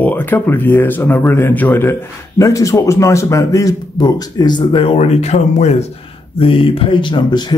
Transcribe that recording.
A couple of years, and I really enjoyed it. Notice what was nice about these books is that they already come with the page numbers here.